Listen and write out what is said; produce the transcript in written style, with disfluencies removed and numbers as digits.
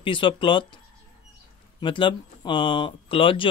Piece of cloth, मतलब cloth जो।